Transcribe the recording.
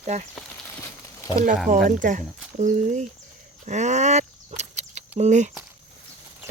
จ้ะ คนละขอนจ้ะ เอ้ย ปาด มึงนี่